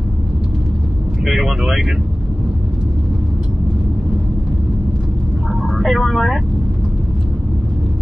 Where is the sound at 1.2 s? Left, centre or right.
Centre.